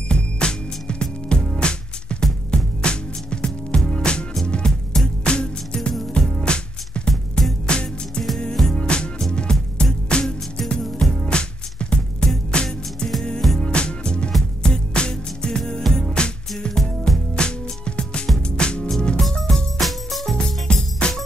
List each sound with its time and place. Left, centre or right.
0.1 s music: centre
11.2 s music: centre
19.8 s music: centre
20.3 s music: centre